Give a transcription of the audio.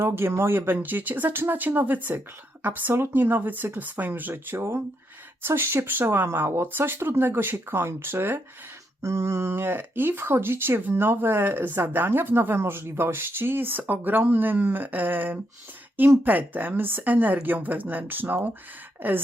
Drogie moje, zaczynacie nowy cykl, absolutnie nowy cykl w swoim życiu. Coś się przełamało, coś trudnego się kończy i wchodzicie w nowe zadania, w nowe możliwości z ogromnym impetem, z energią wewnętrzną.